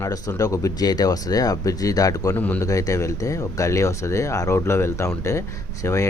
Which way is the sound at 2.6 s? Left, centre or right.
Left.